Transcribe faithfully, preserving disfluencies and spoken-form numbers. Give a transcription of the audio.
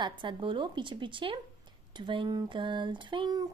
साथ साथ बोलो पीछे पीछे। Twinkle twinkle.